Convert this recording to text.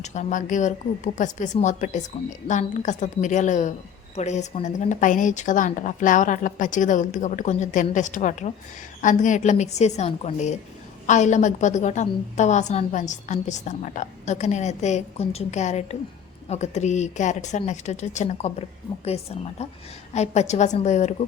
మగ్గే వరకు ఉప్పు పసుపు వేసి మూత పెట్టేసుకోండి. దాంట్లో కాస్త మిరియాలు పొడి వేసుకోండి, ఎందుకంటే పైన వేయచ్చు కదా అంటారు, ఆ ఫ్లేవర్ అట్లా పచ్చిగా తగులుతుంది కాబట్టి కొంచెం తినడం ఇష్టపడరు. అందుకని ఇట్లా మిక్స్ చేసామనుకోండి, ఆయిల్లో మగ్గిపోద్ది కాబట్టి అంత వాసన అనిపిస్తుంది అనమాట. ఓకే, నేనైతే కొంచెం క్యారెట్ ఒక 3 carrots and next వచ్చి చిన్న కొబ్బరి ముక్క వేస్తాను అనమాట. అవి పచ్చి వాసన పోయే వరకు.